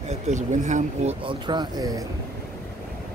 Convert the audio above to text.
Este es Wyndham Ultra.